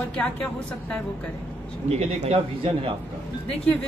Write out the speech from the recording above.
और क्या क्या हो सकता है वो करें। उनके लिए क्या विजन है आपका? देखिए।